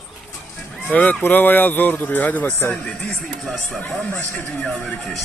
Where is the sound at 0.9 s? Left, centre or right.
Left.